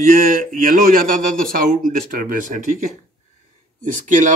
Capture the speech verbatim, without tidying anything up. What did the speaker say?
ये येलो हो जाता था तो साउंड डिस्टर्बेंस है, ठीक है। इसके अलावा।